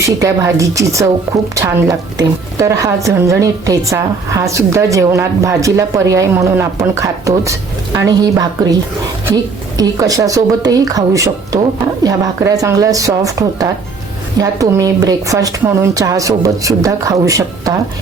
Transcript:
त्या भाजीची चव खूप छान लागते. तर हा झणझणीत ठेचा हा सुद्धा जेवणात भाजीला पर्याय म्हणून आपण खातोच. आणि ही भाकरी ही ही कशासोबतही खाऊ शकतो. ह्या भाकऱ्या चांगल्या सॉफ्ट होतात. ह्या तुम्ही ब्रेकफास्ट म्हणून चहासोबत सुद्धा खाऊ शकता.